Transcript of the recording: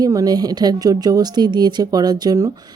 মানে এটা জোর জবরদস্তি দিয়েছে করার জন্য।